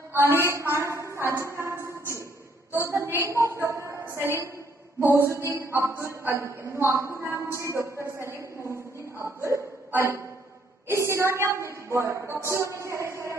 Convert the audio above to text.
અને માણસનું સાચું નામ શું છે? તો the name of Doctor Salim Mohiuddin Abdul Ali. એમનું આખું નામ છે doctor Salim Mohiuddin Abdul Ali is synonym with bird. પક્ષીઓને જ્યારે જ્યારે